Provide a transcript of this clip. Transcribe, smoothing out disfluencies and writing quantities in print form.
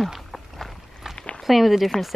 Playing with a different